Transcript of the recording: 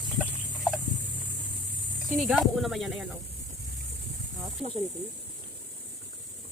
Sinigang. Buo naman yan. Ayan, oh. Ah,